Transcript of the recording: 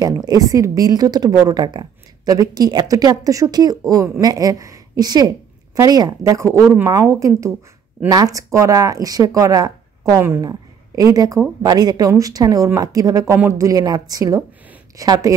কেন? এসির বিলটা তো একটা বড় টাকা। তবে কি এতটি আত্মসুখী ও ইসে ফারিয়া? দেখো ওর মাও কিন্তু নাচ করা ইসে করা কম না। এই দেখো বাড়ির একটা অনুষ্ঠানে ওর মা কীভাবে কোমর দুলিয়ে নাচছিল, সাথে।